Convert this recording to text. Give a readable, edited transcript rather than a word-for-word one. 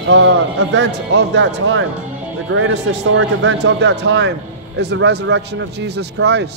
event of that time, the greatest historic event of that time, is the resurrection of Jesus Christ.